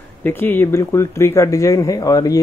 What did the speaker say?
देखिए ये बिल्कुल ट्री का डिजाइन है और ये।